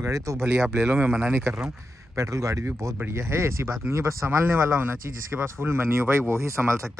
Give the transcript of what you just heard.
गाड़ी तो भले आप ले लो, मैं मना नहीं कर रहा हूँ। पेट्रोल गाड़ी भी बहुत बढ़िया है, ऐसी बात नहीं है, बस संभालने वाला होना चाहिए, जिसके पास फुल मनी हो भाई वो ही संभाल सकता।